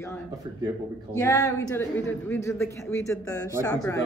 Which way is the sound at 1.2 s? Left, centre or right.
Centre.